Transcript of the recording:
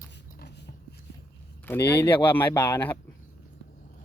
ตัวนี้เรียกว่าไม้บานะครับ